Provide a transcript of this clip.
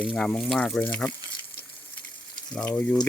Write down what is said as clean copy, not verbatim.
วยงามมากๆเลยนะครับ เราอยู่